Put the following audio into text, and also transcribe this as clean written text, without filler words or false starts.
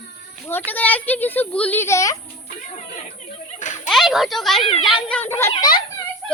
ঘটকের আজকে কিছু বলি রে। এই ঘটক, আজ জান জানতে পারতে।